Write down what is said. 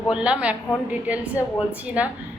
বললাম, এখন ডিটেলসে বলছি না।